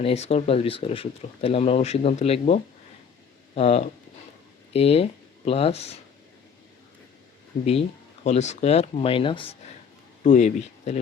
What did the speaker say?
মানে এ square plus B স্কোয়ারের সূত্র। তাহলে আমরা অনুসিদ্ধান্ত লিখব A plus B whole square minus two AB। তাহলে।